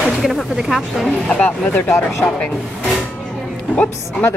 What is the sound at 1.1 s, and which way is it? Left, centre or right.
Speech, centre.